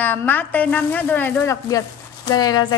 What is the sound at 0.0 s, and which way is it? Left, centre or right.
A woman's voice, centre.